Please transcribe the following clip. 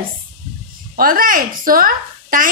Alright, so time.